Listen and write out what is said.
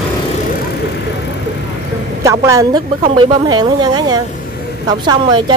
Cọc là hình thức không bị bơm hàng thôi nha cả nhà. Cọc xong rồi cho.